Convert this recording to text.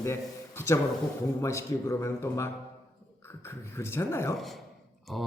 붙잡아 놓고 공부만 시키고 그러면 또 막 그렇지 않나요?